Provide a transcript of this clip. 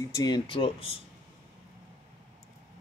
C10 trucks.